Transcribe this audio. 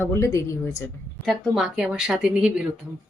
বললে দেরি হয়ে যাবে। থাকতো মাকে আমার সাথে নিয়ে বেরোতাম।